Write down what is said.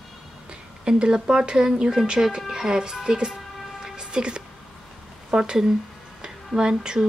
And the button you can check have six button, 1, 2,